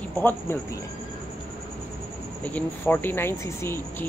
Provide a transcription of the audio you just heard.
बहुत मिलती है, लेकिन 49 सीसी की।